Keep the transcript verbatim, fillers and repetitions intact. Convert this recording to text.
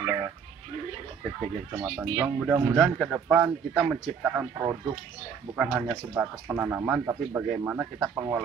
Oleh P P G Kecamatan Joang. Mudah-mudahan ke depan kita menciptakan produk bukan hanya sebatas penanaman, tapi bagaimana kita pengolahan.